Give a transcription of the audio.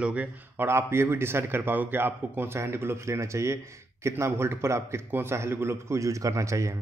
लोगे और आप ये भी डिसाइड कर पाओगे कि आपको कौन सा हैंड ग्लोव्स लेना चाहिए, कितना वोल्ट पर आपके कौन सा हैंड ग्लोव्स को यूज करना चाहिए।